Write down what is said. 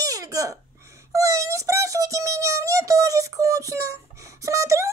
Эльга? Ой, не спрашивайте меня, мне тоже скучно. Смотрю.